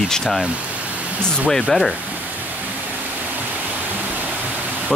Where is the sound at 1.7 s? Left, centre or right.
Left.